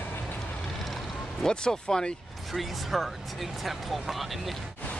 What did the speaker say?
What's so funny? Trees hurt in Temple Run.